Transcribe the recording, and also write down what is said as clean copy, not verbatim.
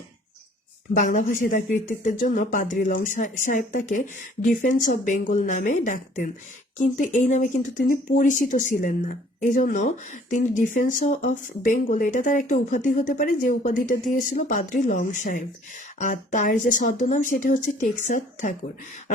বাংলা ভাষায় তার কৃতিত্বের জন্য পাদ্রী লং সাহেব তাকে ডিফেন্স অফ বেঙ্গল নামে ডাকতেন, কিন্তু এই নামে কিন্তু তিনি পরিচিত ছিলেন না। এই জন্য তিনি ডিফেন্স অফ বেঙ্গল এটা তার একটা উপাধি হতে পারে, যে উপাধিটা দিয়েছিল পাদ্রী লং সাহেব। আর তার যে ছদ্মনাম সেটা হচ্ছে টেকচাঁদ ঠাকুর।